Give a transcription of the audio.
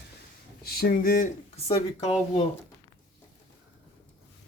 Şimdi kısa bir kablo.